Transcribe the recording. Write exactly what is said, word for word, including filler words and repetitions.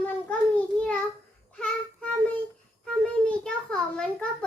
มันก็มีที่เราถ้าถ้าไม่ถ้าไม่มีเจ้าของมันก็เปิด